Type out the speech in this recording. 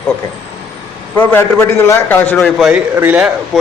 Okay, ഇപ്പോൾ battery പെട്ടി നിന്നുള്ള കണക്ഷൻ ഒഴിപ്പായി, റിലേ.